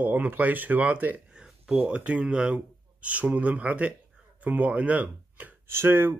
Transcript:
On the players who had it, but I do know some of them had it from what I know. So